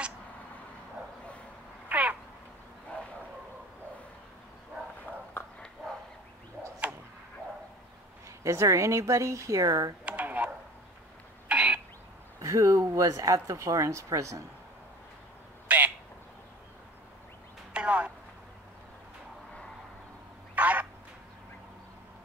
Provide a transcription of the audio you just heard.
Is there anybody here who was at the Florence prison?